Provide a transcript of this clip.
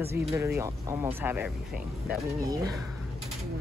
Because we literally almost have everything that we need.